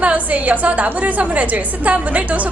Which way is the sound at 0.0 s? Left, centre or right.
Right.